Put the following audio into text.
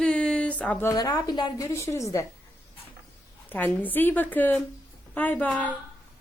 Ablalar, abiler, görüşürüz de. Kendinize iyi bakın. Bay bay.